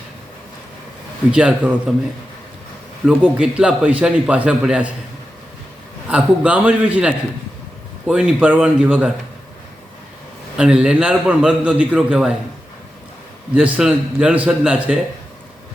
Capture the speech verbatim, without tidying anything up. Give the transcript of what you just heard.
વિચાર કરો તમે, લોકો કેટલા પૈસાની પાછળ પડ્યા છે. આખું ગામ જ વેચી નાખ્યું કોઈની પરવાનગી વગર. અને લેનાર પણ મર્દનો દીકરો કહેવાય. જસણ જણસદના છે.